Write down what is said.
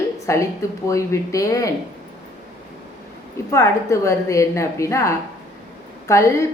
சலித்து போய்விட்டேன். இப்போ அடுத்து வருது என்ன அப்படின்னா, கல்.